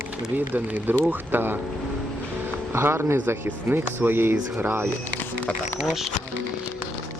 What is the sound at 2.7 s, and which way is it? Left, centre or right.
Speech, right.